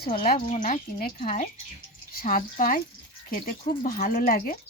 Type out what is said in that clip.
ছোলা ভুনা কিনে খায়, স্বাদ পায়, খেতে খুব ভালো লাগে।